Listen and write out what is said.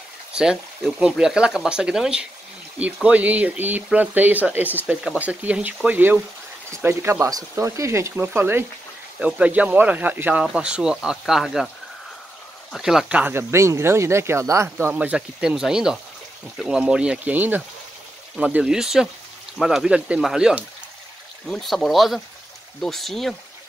Certo? Eu comprei aquela cabaça grande e colhi e plantei esses pés de cabaça aqui e a gente colheu esses pés de cabaça. Então aqui, gente, como eu falei, é o pé de amora, já passou a carga, aquela carga bem grande, né, que ela dá. Então, mas aqui temos ainda, ó, uma amorinha aqui ainda, uma delícia, maravilha, tem mais ali, ó, muito saborosa, docinha.